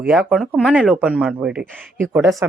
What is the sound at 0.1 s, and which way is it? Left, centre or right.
Speech, centre.